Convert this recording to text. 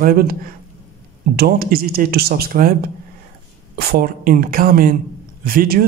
Don't hesitate to subscribe for incoming videos.